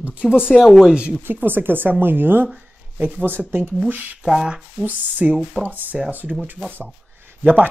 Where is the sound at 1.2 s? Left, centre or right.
Right.